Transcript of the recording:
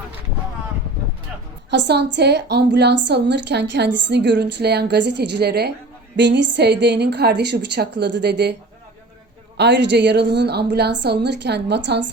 Hasan T. Ambulansa alınırken kendisini görüntüleyen gazetecilere "Beni SD'nin kardeşi bıçakladı" dedi. Ayrıca yaralının ambulansa alınırken vatan